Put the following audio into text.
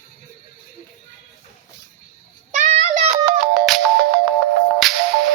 কালো।